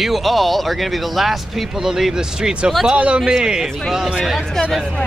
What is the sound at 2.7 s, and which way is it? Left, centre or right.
Speech, centre.